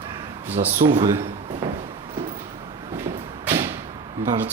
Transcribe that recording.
Zasuwy. Bardzo.